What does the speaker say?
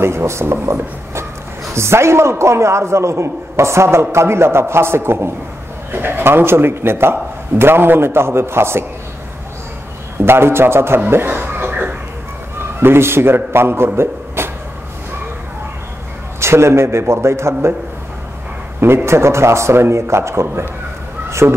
আলাইহি ওয়াসাল্লাম বলেন, জাইমাল কওমি আরজালুহুম ওয়া সাদাল কাবিলাতা ফাসিকুহুম। আঞ্চলিক নেতা, গ্রাম্য নেতা হবে ফাসিক, দাড়ি চাচা থাকবে, বিড়ি সিগারেট পান করবে, ছেলে মেয়ে বেপর্দায় থাকবে, মিথ্যে কথার আশ্রয় নিয়ে কাজ করবে, সুদ।